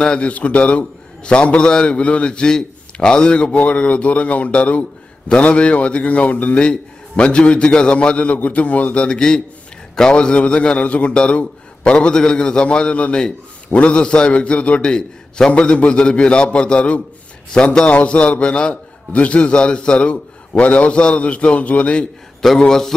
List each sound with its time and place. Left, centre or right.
0.2 s a man's voice: left
9.0 s a man's voice: centre
22.4 s a man's voice: centre